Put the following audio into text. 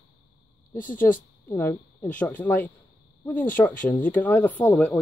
This is just, you know, instruction. Like, with the instructions, you can either follow it or